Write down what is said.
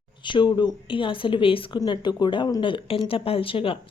చూడు, ఇది అసలు వేసుకున్నట్టు కూడా ఉండదు, ఎంత పల్చగా.